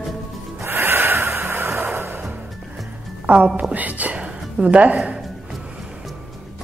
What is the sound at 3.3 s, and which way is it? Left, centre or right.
Speech, right.